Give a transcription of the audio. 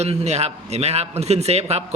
เนี่ยครับ เห็นไหมครับ มันขึ้น save ครับ